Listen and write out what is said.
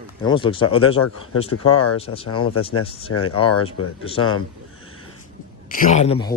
It almost looks like, oh, there's the cars. I don't know if that's necessarily ours, but to some. God, I'm